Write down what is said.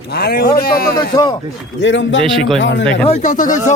দেশি কই মাছ দেখেন।